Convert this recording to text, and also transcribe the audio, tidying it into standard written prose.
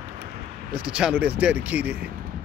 It's the channel that's dedicated.